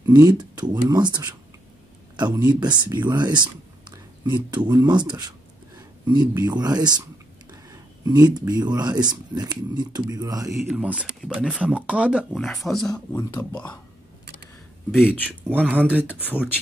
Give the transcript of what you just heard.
Need to والمصدر، أو need بس بيجي وراها اسم، need to والمصدر، need بيجي وراها اسم، need بيجي وراها اسم، لكن need to بيجي وراها إيه؟ المصدر. يبقى نفهم القاعدة ونحفظها ونطبقها. Page 114.